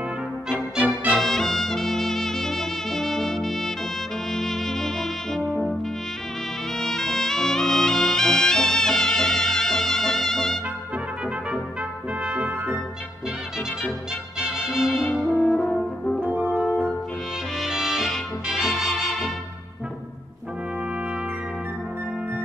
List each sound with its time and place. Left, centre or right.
0.5 s music: centre
1.1 s music: centre
4.3 s brass instrument: centre
6.8 s music: centre
12.3 s brass instrument: centre
14.7 s music: centre
15.1 s brass instrument: centre
15.6 s french horn: centre
16.2 s french horn: right
17.6 s music: centre